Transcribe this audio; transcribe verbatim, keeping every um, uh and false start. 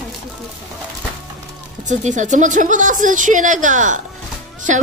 这地上怎么全部都是去那个小？